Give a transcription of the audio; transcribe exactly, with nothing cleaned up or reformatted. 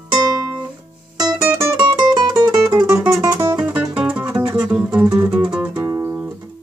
(no speech)